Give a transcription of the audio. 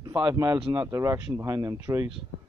5 miles in that direction behind them trees.